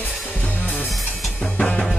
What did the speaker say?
(no speech)